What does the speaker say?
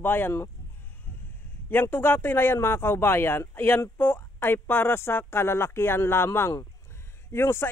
Bayan, no? Yang tugatoy na yan mga kaubayan, yan po ay para sa kalalakihan lamang. Yung sa